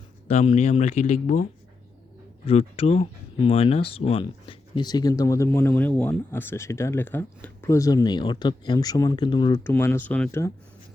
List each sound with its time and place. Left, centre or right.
0.3 s speech: left
2.5 s speech: left; by 10.5 s centre